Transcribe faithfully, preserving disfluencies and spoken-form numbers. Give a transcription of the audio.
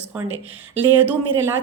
చేసుకోండి. లేదు మీరు ఇలా.